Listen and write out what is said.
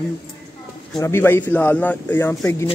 और अभी भाई फ़िलहाल ना यहाँ पे गिने।